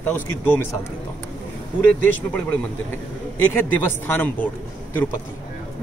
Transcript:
उसकी दो मिसाल देता हूँ। पूरे देश में बड़े बड़े मंदिर हैं। एक है देवस्थानम बोर्ड तिरुपति।